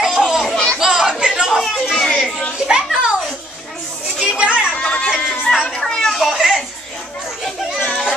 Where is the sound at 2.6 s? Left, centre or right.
Centre.